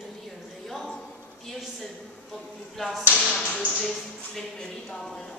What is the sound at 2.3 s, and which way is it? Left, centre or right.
Speech, centre.